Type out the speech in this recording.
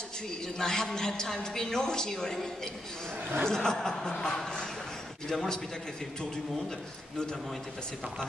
Treat, and I haven't had time to be naughty or anything. Évidemment, le spectacle a fait le tour du monde, notamment été passé par Paris.